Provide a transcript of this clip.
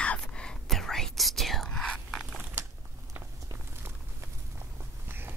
Have the rights to.